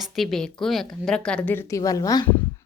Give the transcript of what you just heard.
ಜಾಸ್ತಿ ಬೇಕು, ಯಾಕಂದ್ರೆ ಕರೆದಿರ್ತೀವಲ್ವ.